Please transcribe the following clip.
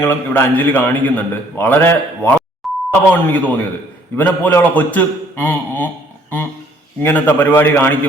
ഇവിടെ അഞ്ജലി കാണിക്കുന്നുണ്ട്. വളരെ വളരെ എനിക്ക് തോന്നിയത്. ഇവനെ പോലെയുള്ള കൊച്ചു ഇങ്ങനത്തെ പരിപാടി കാണിക്കും.